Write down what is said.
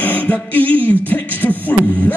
that Eve takes the fruit.